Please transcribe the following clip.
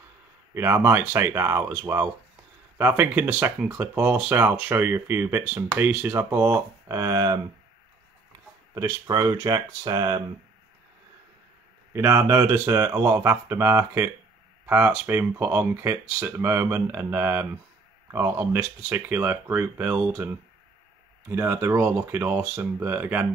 You know, I might take that out as well. But I think in the second clip also, I'll show you a few bits and pieces I bought for this project. You know, I know there's a lot of aftermarket parts being put on kits at the moment, and on this particular group build, and you know, they're all looking awesome. But again,